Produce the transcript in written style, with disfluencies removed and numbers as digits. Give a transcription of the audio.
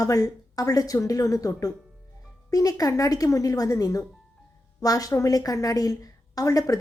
അവൾ അവളുടെ ചുണ്ടിലൊന്ന് തൊട്ടു. പിന്നെ കണ്ണാടിക്ക് മുന്നിൽ വന്ന് നിന്നു. വാഷ്റൂമിലെ കണ്ണാടിയിൽ അവളുടെ.